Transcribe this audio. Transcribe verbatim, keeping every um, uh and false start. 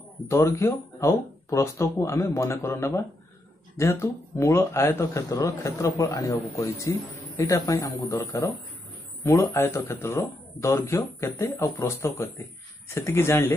ଦୈର୍ଘ୍ୟ ଆଉ ପ୍ରସ୍ଥକୁ ଆମେ ମନେକର ନେବା। ଯେହେତୁ ମୂଳ ଆୟତ କ୍ଷେତ୍ରର କ୍ଷେତ୍ରଫଳ ଆଣିବାକୁ କହିଛି, ଏଇଟା ପାଇଁ ଆମକୁ ଦରକାର ମୂଳ ଆୟତ କ୍ଷେତ୍ରର ଦୈର୍ଘ୍ୟ କେତେ ଆଉ ପ୍ରସ୍ଥ କେତେ, ସେତିକି ଜାଣିଲେ।